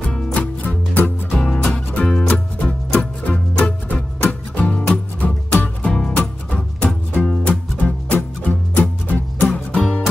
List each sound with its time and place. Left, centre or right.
0.1 s music: centre
0.4 s music: left
1.3 s music: centre
3.0 s music: left